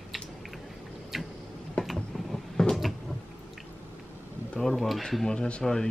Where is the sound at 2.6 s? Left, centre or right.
Centre.